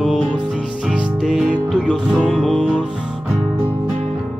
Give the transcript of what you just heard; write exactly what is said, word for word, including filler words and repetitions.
Nos hiciste, tuyos somos.